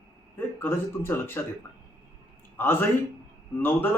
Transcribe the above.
हे कदाचित तुमच्या लक्षात येत नाही. आजही नौदला.